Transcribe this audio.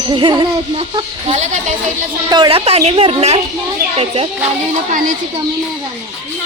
केवढा पाणी भरणार त्याच्यात? वालीला पाण्याची कमी नाही राहणार.